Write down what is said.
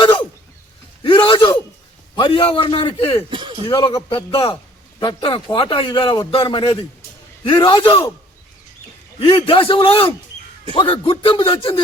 ఈరోజు పర్యావరణానికి ఈవేళ ఒక పెద్ద పెట్టన కోట ఈవేళ ఉద్దానం అనేది ఈరోజు ఈ దేశంలో ఒక గుర్తింపు తెచ్చింది.